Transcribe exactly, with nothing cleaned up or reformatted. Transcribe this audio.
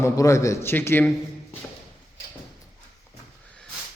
Burayı da çekeyim.